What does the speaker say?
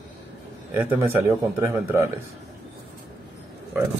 Este me salió con 3 ventrales. Bueno.